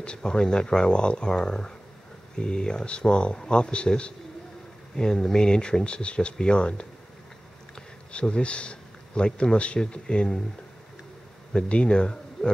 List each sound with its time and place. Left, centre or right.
0.0 s speech: left
4.9 s speech: centre
11.5 s speech: left